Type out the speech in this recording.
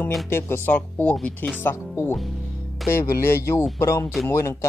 មានទេពកោសល្យខ្ពស់ វិធីសាស្ត្រខ្ពស់ ពេលវេលាយូរ ព្រមជាមួយនឹង